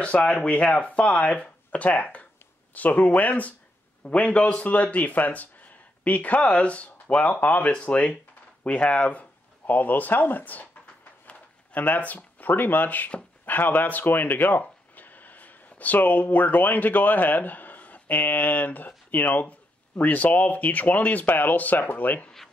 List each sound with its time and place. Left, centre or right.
0.0 s speech: left